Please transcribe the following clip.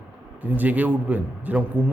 তিনি জেগে উঠবেন। যেরকম কুম্ভ।